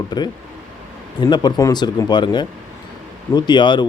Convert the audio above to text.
Motor என்ன performance இருக்கும் பாருங்கள். 106.